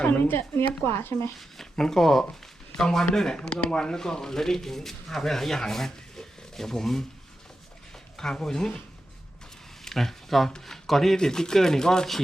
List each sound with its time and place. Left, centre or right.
0.2 s speech: left
1.7 s speech: centre
8.1 s speech: centre
9.8 s speech: centre